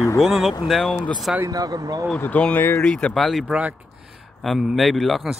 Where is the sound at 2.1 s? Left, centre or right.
Left.